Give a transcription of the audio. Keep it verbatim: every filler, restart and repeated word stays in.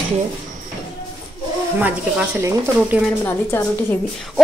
है, माँ जी के पास से लेंगे। तो रोटियाँ मैंने बना दी, चार रोटी सेक दी।